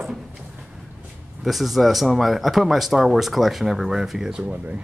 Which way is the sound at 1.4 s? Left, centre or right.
Centre.